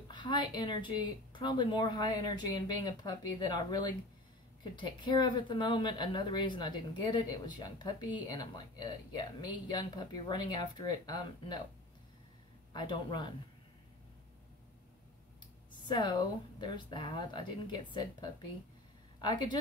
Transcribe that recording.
High energy, probably more high energy and being a puppy that I really could take care of at the moment. Another reason I didn't get it, it was young puppy, and I'm like, yeah, me, young puppy, running after it. No, I don't run. So there's that. I didn't get said puppy. I could just